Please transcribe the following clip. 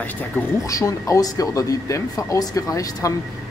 Vielleicht der Geruch schon oder die Dämpfe ausgereicht haben.